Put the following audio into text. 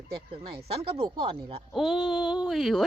แต่เครื่องในสันกับลูกพ่อนี่ล่ะ โอ้ย